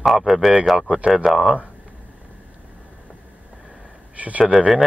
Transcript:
A pe B egal cu T, da. Și ce devine?